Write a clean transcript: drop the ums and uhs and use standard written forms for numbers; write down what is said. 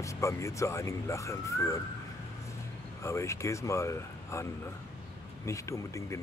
Bei mir zu einigen Lachern führen. Aber ich gehe es mal an. Ne? Nicht unbedingt in